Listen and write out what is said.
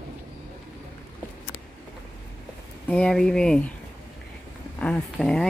Ella vive hasta allá.